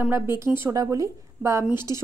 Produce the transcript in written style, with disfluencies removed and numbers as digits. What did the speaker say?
আমরা baking soda বলি বা মিষ্টি।